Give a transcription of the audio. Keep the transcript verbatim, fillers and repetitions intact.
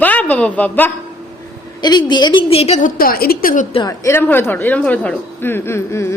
বাহ বাহ বাহ বাহ, এদিক দিয়ে, এদিক দিয়ে এটা ধরতে হয়, এদিকটা ধরতে হয়, এরম ভাবে ধরো, এরম ভাবে ধরো। হুম হুম হুম।